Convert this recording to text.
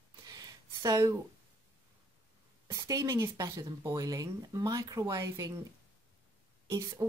So steaming is better than boiling. Microwaving is